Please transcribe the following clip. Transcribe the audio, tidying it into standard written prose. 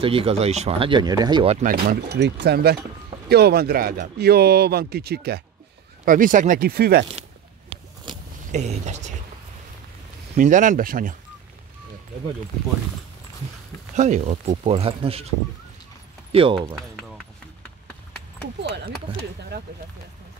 Hogy igaza is van. Hát gyönyörű, hát jó, hát meg van riccenve. Jó van, drágám. Jó van, kicsike. Vagy viszek neki füvet. Édes. Minden rendben, Sanya? Ez nagyon pupol. Hát jó, pupol, hát most. Jó van. Pupol? Amikor fölültem rá, akkor is azt éreztem, hogy